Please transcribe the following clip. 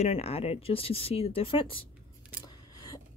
Didn't add it just to see the difference.